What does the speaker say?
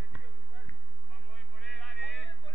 Vamos, por él, dale.